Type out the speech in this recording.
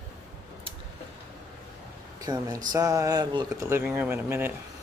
Come inside, we'll look at the living room in a minute.